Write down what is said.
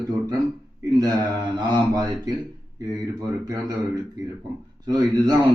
தோற்றம் இந்த நாலாம் பாதத்தில் இருப்பவர் பிறந்தவர்களுக்கு இருக்கும். ஸோ இதுதான்.